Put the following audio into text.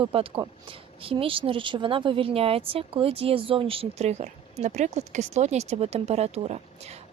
Випадку хімічна речовина вивільняється, коли діє зовнішній тригер, наприклад, кислотність або температура.